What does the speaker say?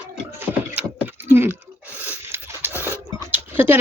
সত্যি।